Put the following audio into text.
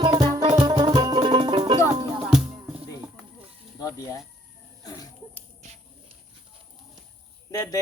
দদিয়া। দে।